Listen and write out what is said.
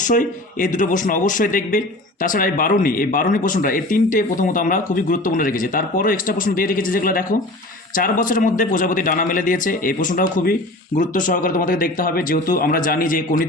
অবশ্যই এই দুটো প্রশ্ন অবশ্যই দেখবে। তাছাড়া এই বারুণী প্রশ্নটা, এই তিনটে প্রথমত আমরা খুবই গুরুত্বপূর্ণ রেখেছি। তারপরও এক্সট্রা প্রশ্ন দিয়ে রেখেছি যেগুলো দেখো, 4 বছরের মধ্যে প্রজাপতি ডানা মেলে দিয়েছে, এই প্রশ্নটাও খুবই গুরুত্ব সহকারে তোমাদেরকে দেখতে হবে, যেহেতু আমরা জানি যে কোনি।